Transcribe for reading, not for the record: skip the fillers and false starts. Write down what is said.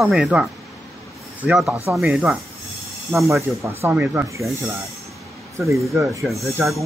上面一段，只要打上面一段，那么就把上面一段选起来。这里有一个选择加工。